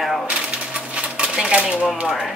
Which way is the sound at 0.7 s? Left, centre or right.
Right.